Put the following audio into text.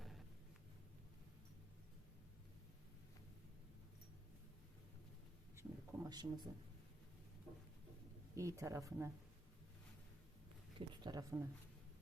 Şimdi kumaşımızın iyi tarafını, kötü tarafını.